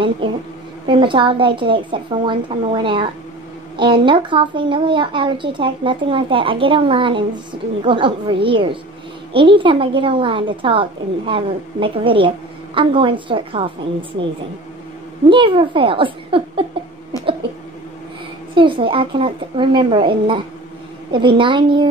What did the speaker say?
In here pretty much all day today except for one time I went out. And no coughing, no allergy attack, nothing like that. I get online, and this has been going on for years. Anytime I get online to talk and make a video, I'm going to start coughing and sneezing. Never fails. Seriously, I cannot remember. It'll be 9 years.